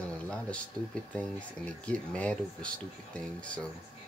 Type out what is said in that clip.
A lot of stupid things, and they get mad over stupid things. So.